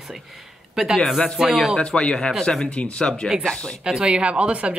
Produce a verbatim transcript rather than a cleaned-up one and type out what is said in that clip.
But that's Yeah, that's why you still- that's why you have that's- seventeen subjects. Exactly. That's why you have all the subjects.